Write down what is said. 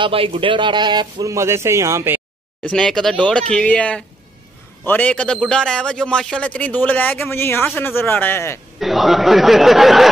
भाई गुड्डे उड़ा रहा है फुल मजे से यहाँ पे। इसने एक अदर डोर रखी हुई है और एक अदर गुड्डा रहा है जो माशाल्लाह इतनी दूर लगाया कि मुझे यहाँ से नजर आ रहा है।